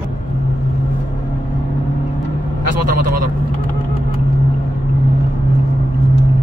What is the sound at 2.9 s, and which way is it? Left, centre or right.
Vehicle, right.